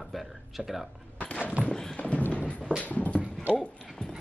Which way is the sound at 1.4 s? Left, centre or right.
Right.